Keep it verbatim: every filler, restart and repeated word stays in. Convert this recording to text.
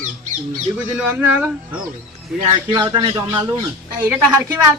દીપુજીનું આમ ના હાલો? હઉ. એ હરખી વાવતા નહીં તો હમણાં લઉં ને. એને તો હરખી વાત.